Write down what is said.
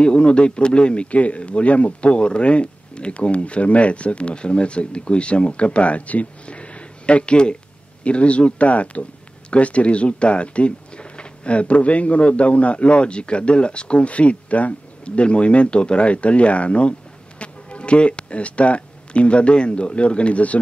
Uno dei problemi che vogliamo porre, e con fermezza, con la fermezza di cui siamo capaci, è che questi risultati provengono da una logica della sconfitta del movimento operaio italiano che sta invadendo le organizzazioni.